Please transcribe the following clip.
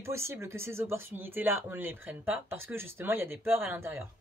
Il est possible que ces opportunités-là, on ne les prenne pas parce que justement, il y a des peurs à l'intérieur.